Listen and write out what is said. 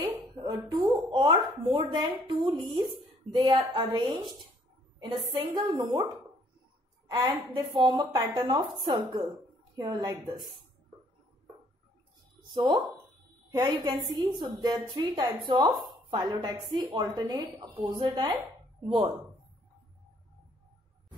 Two or more than two leaves, they are arranged in a single node and they form a pattern of circle here like this. So here you can see, so there are three types of phyllotaxy: alternate, opposite and whorl.